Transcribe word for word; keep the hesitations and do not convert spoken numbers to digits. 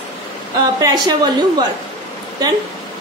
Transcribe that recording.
uh, pressure, volume, work. Then.